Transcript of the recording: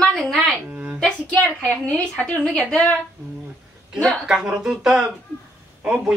Ma nwngnai. Tei si care khaya hwnwi sati rok nukya de. Kisa kaham rok tu ta. O.